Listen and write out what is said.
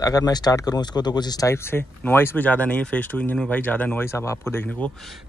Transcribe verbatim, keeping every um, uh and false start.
अगर मैं स्टार्ट करूँ इसको तो कुछ इस टाइप से, नॉइस भी ज़्यादा नहीं है phase two engine में भाई, ज़्यादा नॉइस अब आपको देखने को।